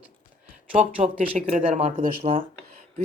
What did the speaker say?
Çok çok teşekkür ederim arkadaşlar.